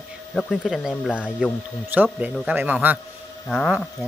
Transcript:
Rất khuyến khích anh em là dùng thùng xốp để nuôi cá bảy màu ha. Đó, thì.